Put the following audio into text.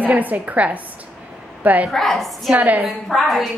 Was gonna say Crest, but Crest. It's not a product.